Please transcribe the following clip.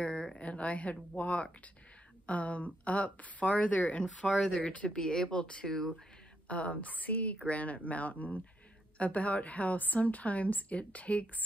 And I had walked up farther and farther to be able to see Granite Mountain, about how sometimes it takes